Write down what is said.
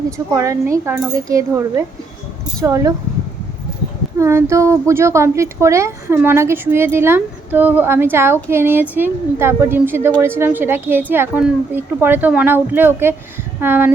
কিছু করার নেই, কারণ ওকে কে ধরবে। চলো, তো পুজো কমপ্লিট করে মনাকে শুইয়ে দিলাম। তো আমি চাও খেয়ে নিয়েছি, তারপর ডিম সিদ্ধ করেছিলাম সেটা খেয়েছি। এখন একটু পরে তো মনা উঠলে ওকে মানে।